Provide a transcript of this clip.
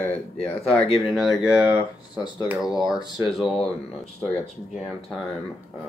Yeah, I thought I'd give it another go. So I still got a little arc sizzle and I still got some jam time.